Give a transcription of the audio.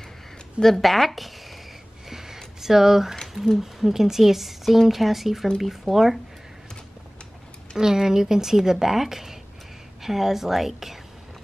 The back, so you can see it's the same chassis from before, and you can see the back has like